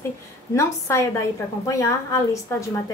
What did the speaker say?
Não saia daí para acompanhar a lista de materiais.